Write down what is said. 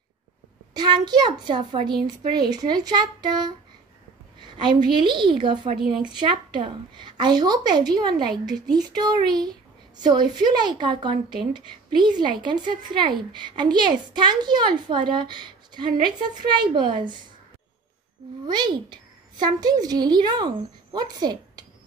Thank you, Absa, for the inspirational chapter. I'm really eager for the next chapter. I hope everyone liked the story. So if you like our content, please like and subscribe. And yes, thank you all for 100 subscribers. Wait, something's really wrong. What's it?